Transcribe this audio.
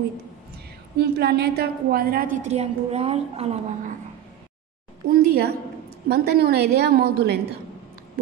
Un planeta quadrat i triangular a la vegada. Un dia van tenir una idea molt dolenta.